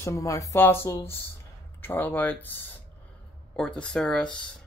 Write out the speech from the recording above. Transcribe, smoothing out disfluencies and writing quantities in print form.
Some of my fossils, trilobites, Orthoceras.